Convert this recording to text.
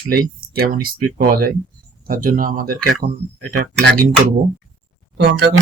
আসলেই কেমন স্পিড পাওয়া যায়। তার জন্য আমাদেরকে এখন এটা প্লাগ ইন করব। তো আমরা এখন